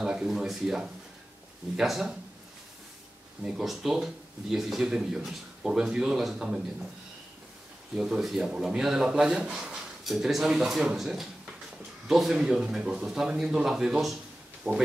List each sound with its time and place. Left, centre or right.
0.0 s speech: centre
3.4 s speech: centre
7.9 s speech: centre
14.7 s speech: centre